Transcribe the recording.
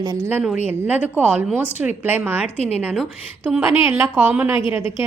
ಎಲ್ಲ ನೋಡಿ, ಎಲ್ಲದಕ್ಕೂ ಆಲ್ಮೋಸ್ಟ್ ರಿಪ್ಲೈ ಮಾಡ್ತೀನಿ ನಾನು. ತುಂಬಾ ಎಲ್ಲ ಕಾಮನ್ ಆಗಿರೋದಕ್ಕೆ.